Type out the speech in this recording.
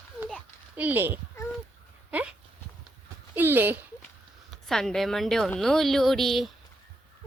ഇല്ലേ? ഏ, ഇല്ലേ? Sunday Monday ഒന്നുമില്ലോടി.